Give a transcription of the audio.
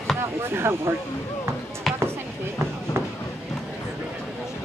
It's not working. About the same kid.